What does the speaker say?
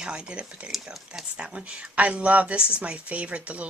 How I did it, but there you go. That's that one. I love, this is my favorite, the little